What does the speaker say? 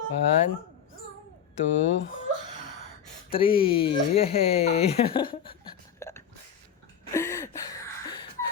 One, two, three. Yay!